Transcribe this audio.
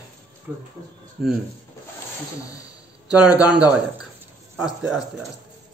চলো একটা গান গাওয়া যাক। আস্তে আস্তে আস্তে।